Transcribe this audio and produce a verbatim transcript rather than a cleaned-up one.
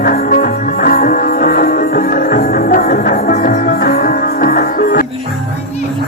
(no speech)